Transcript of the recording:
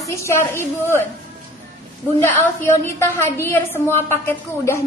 Masih syar'i Bun. Bunda Alfionita hadir, semua paketku udah